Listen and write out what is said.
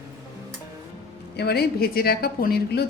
এবারে ভেজে রাখা পনিরগুলো।